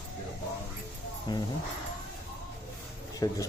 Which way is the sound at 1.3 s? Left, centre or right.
Centre.